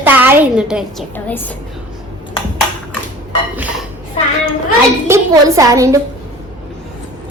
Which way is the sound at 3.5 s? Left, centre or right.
Centre.